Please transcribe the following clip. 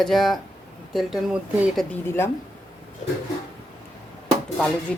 ভাজা তেলটার মধ্যে এটা দিয়ে দিলাম, একটু কালো জিরে।